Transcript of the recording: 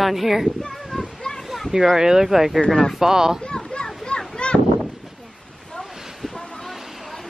On here. You already look like you're gonna fall.